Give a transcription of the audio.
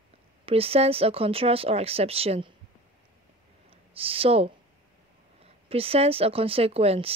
Presents a contrast or exception. So. Presents a consequence.